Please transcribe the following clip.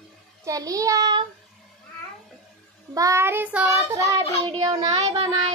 चली आओ। बारिश होत रहा, वीडियो नाहीं बनाए।